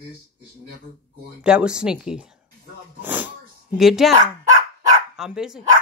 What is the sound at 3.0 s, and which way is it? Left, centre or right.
Sneeze, centre.